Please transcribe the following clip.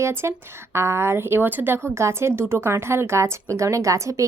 গেছে। আর এবছর দেখো গাছে দুটো কাঁঠাল গাছ মানে গাছে পেকে।